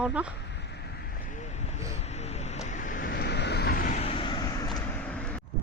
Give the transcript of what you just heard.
เนาะ